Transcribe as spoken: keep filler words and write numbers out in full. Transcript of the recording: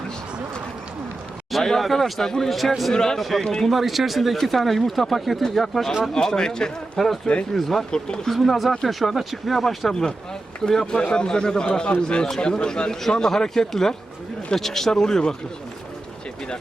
Şimdi arkadaşlar bunun içerisinde, bunlar içerisinde iki tane yumurta paketi, yaklaşık altmış tane parazitimiz var. Biz bunlar zaten şu anda çıkmaya başladılar. Böyle yaprakların üzerine de bıraktığımız zaman çıkıyor. Şu anda hareketliler ve çıkışlar oluyor bakın.